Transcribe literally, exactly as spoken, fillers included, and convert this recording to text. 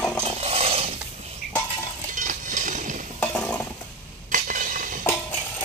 (no speech)